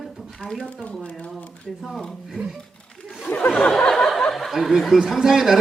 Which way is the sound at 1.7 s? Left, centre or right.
Centre.